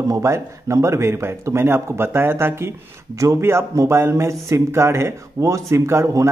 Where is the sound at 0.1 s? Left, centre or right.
Right.